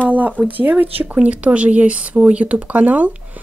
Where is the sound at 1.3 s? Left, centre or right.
Right.